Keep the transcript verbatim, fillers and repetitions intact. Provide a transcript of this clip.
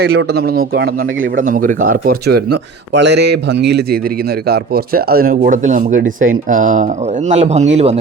സൈഡിലോട്ട് നമ്മൾ നോക്കുകയാണെന്നുണ്ടെങ്കിൽ ഇവിടെ നമുക്കൊരു കാർ പോർച്ച് വരുന്നു. വളരെ ഭംഗിയിൽ ചെയ്തിരിക്കുന്ന ഒരു കാർ പോർച്ച്. അതിന് കൂട്ടത്തിൽ നമുക്ക് ഡിസൈൻ നല്ല ഭംഗിയിൽ വന്നു.